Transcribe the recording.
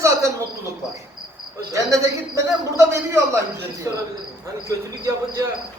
Zaten mutluluk var. Hocam, Cennete gitmeden burada veriyor Allah bir şey ücreti. sorabilir miyim? Hani kötülük yapınca.